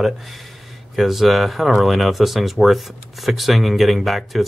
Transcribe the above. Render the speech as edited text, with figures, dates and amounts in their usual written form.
It, because I don't really know if this thing's worth fixing and getting back to its